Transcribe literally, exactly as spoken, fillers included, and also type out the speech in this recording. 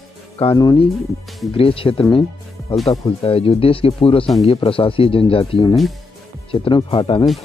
कानूनी ग्रे क्षेत्र में फलता फूलता है, जो देश के पूर्व संघीय प्रशासीय जनजातियों में क्षेत्रों फाटा में।